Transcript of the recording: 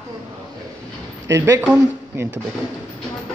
E il bacon? Niente bacon.